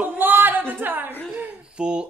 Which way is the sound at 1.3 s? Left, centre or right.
Right.